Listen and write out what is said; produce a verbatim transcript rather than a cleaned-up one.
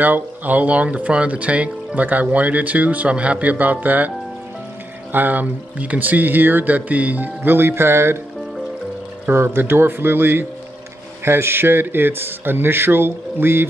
Out all along the front of the tank like I wanted it to, so I'm happy about that. Um, you can see here that the lily pad, or the dwarf lily, has shed its initial leaves.